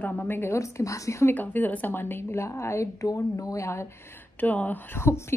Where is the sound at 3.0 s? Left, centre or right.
Left.